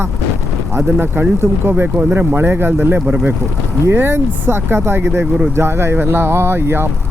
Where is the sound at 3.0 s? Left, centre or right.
Right.